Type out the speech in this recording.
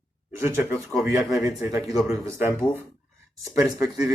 Życzę Piotrkowi jak najwięcej takich dobrych występów. Z perspektywy